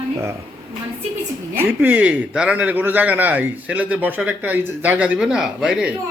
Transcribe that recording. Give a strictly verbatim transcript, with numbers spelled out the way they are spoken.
হ্যাঁ। মানে চিপি চিপি না? চিপি, দাঁড়ানোর কোনো জায়গা নাই। ছেলেদের বসার একটা ই- জায়গা দিবে না বাইরে?